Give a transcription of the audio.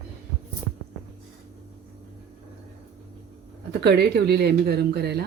आता कढई ठेवलेली आहे मी गरम करायला.